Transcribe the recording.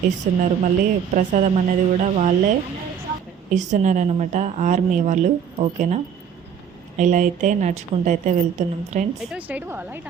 ఇస్తున్నారు. మళ్ళీ ప్రసాదం అనేది కూడా వాళ్ళే ఇస్తున్నారు అనమాట, ఆర్మీ వాళ్ళు. ఓకేనా? ఇలా అయితే నడుచుకుంటూ అయితే వెళ్తున్నాం ఫ్రెండ్స్.